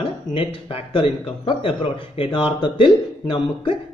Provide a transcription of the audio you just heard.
Net factor income from abroad. യഥാർത്ഥത്തിൽ നമുക്ക്